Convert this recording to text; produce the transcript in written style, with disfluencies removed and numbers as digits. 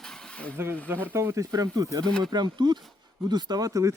Загартовуватись прямо тут. Я думаю, прямо тут буду ставати лити.